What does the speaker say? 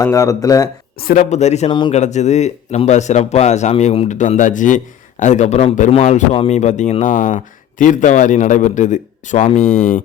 அலங்காரத்தில் சிறப்பு தரிசனமும் கிடச்சிது. ரொம்ப சிறப்பாக சாமியை கும்பிட்டுட்டு வந்தாச்சு. அதுக்கப்புறம் பெருமாள் சுவாமி பார்த்திங்கன்னா தீர்த்தவாரி நடைபெற்றது. சுவாமி.